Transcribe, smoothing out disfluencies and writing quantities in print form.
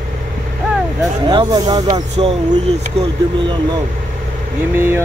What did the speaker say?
That's I have another song which is called Give Me Your Love. Give me your.